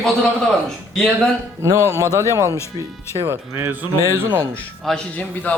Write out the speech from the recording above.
Fotoğrafı da varmış. Bir yerden ne o, madalya mı almış, bir şey var. Mezun olmuş. Mezun olmuş. Ayşe'cim bir daha.